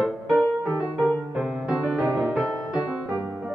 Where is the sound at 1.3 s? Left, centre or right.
Centre.